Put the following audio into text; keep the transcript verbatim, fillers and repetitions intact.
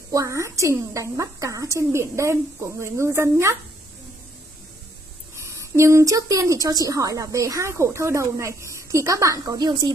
Quá trình đánh bắt cá trên biển đêm của người ngư dân nhé. Nhưng trước tiên thì cho chị hỏi là về hai khổ thơ đầu này thì các bạn có điều gì?